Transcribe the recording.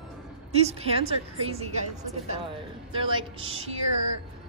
These pants are crazy, guys. Look at them. They're like sheer.